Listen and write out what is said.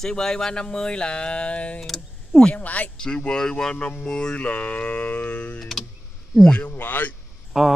CB 350 là Ui. Không lại. CB 350 là Ui. Không lại.